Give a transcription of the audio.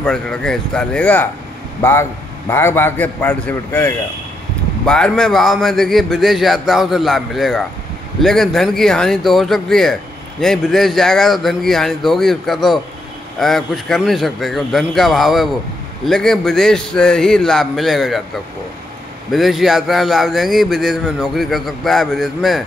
बढ़ चढ़ के हिस्सा लेगा, भाग भाग भाग के पार्टिसिपेट करेगा। 12वें भाव में देखिए विदेश यात्राओं से लाभ मिलेगा, लेकिन धन की हानि तो हो सकती है। यहीं विदेश जाएगा तो धन की हानि तो होगी, उसका तो कुछ कर नहीं सकते क्योंकि धन का भाव है वो, लेकिन विदेश से ही लाभ मिलेगा जातक को। विदेशी यात्राएं लाभ देंगी, विदेश में नौकरी कर सकता है, विदेश में।